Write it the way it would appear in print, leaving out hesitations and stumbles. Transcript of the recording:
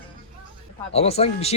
Ama sanki bir şey.